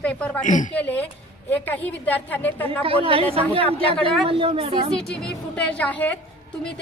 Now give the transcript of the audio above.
Paper वाटप केले, एकाही विद्यार्थ्याने त्यांना बोललेलं नाही. आपल्याकडे CCTV footage आहेत, तुम्ही.